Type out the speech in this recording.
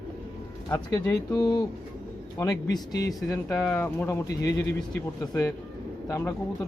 আজকে যেহেতু অনেক বৃষ্টি, সিজনটা মোটামুটি ঝিরিঝিরি বৃষ্টি পড়তেছে, তা আমরা কবুতর।